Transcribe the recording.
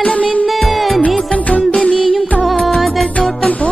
என்ன நேசம் கொண்டு நீயும் காதல் தோட்டம்.